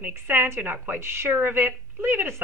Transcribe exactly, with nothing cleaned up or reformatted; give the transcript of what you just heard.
Make sense, you're not quite sure of it, leave it aside.